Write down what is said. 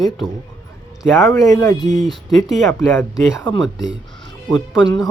देतो, त्यावेळेला जी स्थिती आपल्या देहामध्ये उत्पन्न.